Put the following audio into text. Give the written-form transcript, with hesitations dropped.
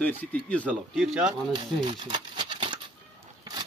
سٲرسٕے تہٕ یہِ زٕلو، ٹھیٖک چھا؟ اہن حظ، صحیح چھُ۔